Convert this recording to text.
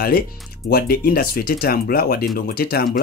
Wadde industry tetambula, wadde endongo tetambula.